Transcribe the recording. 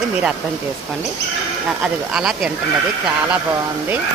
మీరు అర్థం చేసుకోండి. అది అలా తింటుంది, అది చాలా బాగుంది.